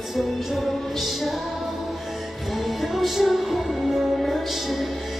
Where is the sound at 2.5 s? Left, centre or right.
Centre.